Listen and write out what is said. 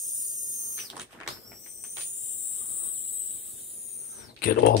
Get all